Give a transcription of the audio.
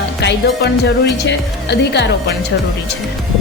કાયદો પણ જરૂરી છે, અધિકારો પણ જરૂરી છે.